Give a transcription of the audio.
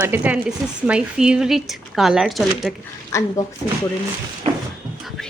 And this is my favourite colour. চলো, এটাকে unboxing করে নিই।